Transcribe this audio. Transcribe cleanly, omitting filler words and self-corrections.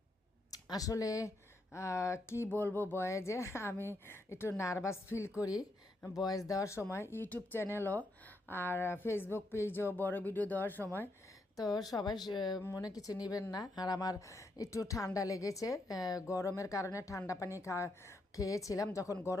আসলে কি বলবো, বয়েজে আমি একটু নার্ভাস ফিল করি বয়েস দেওয়ার সময়, ইউটিউব চ্যানেলও আর ফেসবুক পেজও বড় ভিডিও দেওয়ার সময়। তো সবাই মনে কিছু নেবেন না। আর আমার একটু ঠান্ডা লেগেছে, গরমের কারণে ঠান্ডা পানি খেয়েছিলাম যখন গরম।